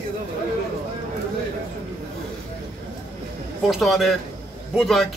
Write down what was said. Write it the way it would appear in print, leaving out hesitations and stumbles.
Poštovane Budvanke.